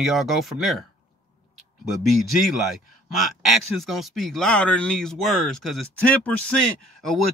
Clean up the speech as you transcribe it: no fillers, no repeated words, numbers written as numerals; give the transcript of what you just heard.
Y'all go from there. But BG like, my actions gonna speak louder than these words, because it's 10% of what